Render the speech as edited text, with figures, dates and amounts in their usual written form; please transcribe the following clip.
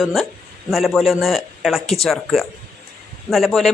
ഒന്ന് നല്ലപോലെ ഒന്ന് ഇളക്കി ചേർക്കുക. നല്ലപോലെ.